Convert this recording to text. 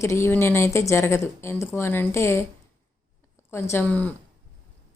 Reunion అయితే జరగదు. ఎందుకు అని అంటే కొంచెం.